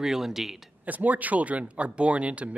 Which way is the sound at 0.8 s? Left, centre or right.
Right.